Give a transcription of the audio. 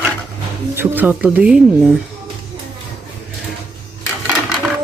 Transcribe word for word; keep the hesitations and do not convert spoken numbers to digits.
Çok tatlı değil mi?